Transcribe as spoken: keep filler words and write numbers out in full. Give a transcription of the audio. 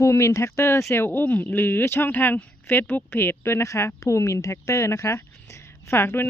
ภูมินแท็กเตอร์เซลอุ้ม หรือช่องทาง Facebook Page ด้วยนะคะภูมินแท็กเตอร์นะคะ ฝากด้วย